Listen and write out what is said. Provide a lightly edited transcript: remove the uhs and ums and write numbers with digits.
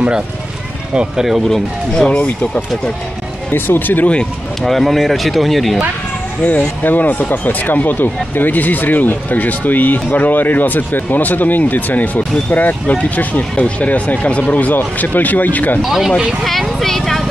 Rád. No, tady ho budou mít. Žohlový to kafe, tak. Jsou tři druhy, ale já mám nejradši to hnědý. No. Je ono to kafe z Kampotu, 9000 rielů, takže stojí 2 dolary 25. Ono se to mění ty ceny furt. Vypadá jak velký třešně. Já už tady asi někam zabrouzdal. Křepelčí vajíčka. How much? 10, 3,000.